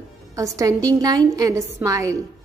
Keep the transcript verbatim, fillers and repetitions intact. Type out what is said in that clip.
A standing line and a smile.